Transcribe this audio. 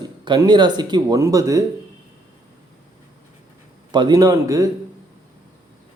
கன்னி ராசிக்கு 9, 14.